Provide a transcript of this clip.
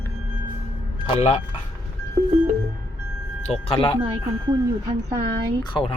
คันละ ตกคันละ จุดหมายของคุณอยู่ทางซ้าย เข้าทาง